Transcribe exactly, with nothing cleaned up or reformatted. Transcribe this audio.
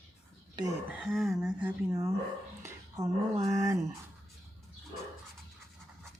แปดห้านะคะพี่น้อง ของเมื่อวาน